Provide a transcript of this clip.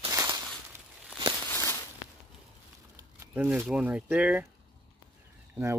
Then there's one right there. And I